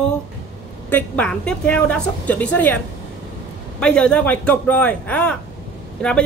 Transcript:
Kịch bản tiếp theo đã sắp chuẩn bị xuất hiện. Bây giờ ra ngoài cục rồi. Đó. Là bây